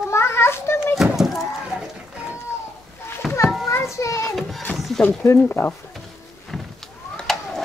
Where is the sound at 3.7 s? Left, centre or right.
Left.